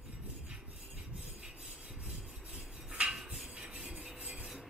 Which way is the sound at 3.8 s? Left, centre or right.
Centre.